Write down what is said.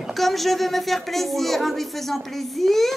Comme je veux me faire plaisir en lui faisant plaisir.